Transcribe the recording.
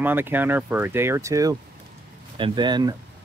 On the counter for a day or two, and then